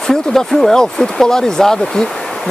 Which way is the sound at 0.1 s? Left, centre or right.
Centre.